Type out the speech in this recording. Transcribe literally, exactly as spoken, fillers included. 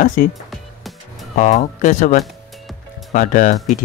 Kasih. Oke sobat, pada video